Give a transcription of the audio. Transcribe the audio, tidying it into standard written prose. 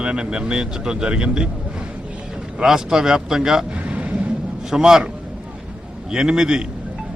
నిర్ణయించడం జరిగింది. రాష్ట్ర వ్యాప్తంగా సుమారు 8